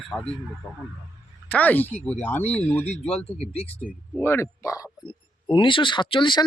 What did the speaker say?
স্বাধীন হলো তখন। তাই? আমি কি করি, আমি নদীর জল থেকে ব্রিক্স তৈরি করি। ওরে বাবা, 1947 সালে।